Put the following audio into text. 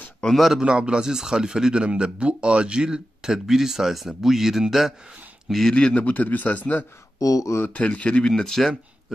Ömer bin Abdülaziz halifeliği döneminde bu acil tedbiri sayesinde, bu yerli yerinde bu tedbir sayesinde o tehlikeli bir netice.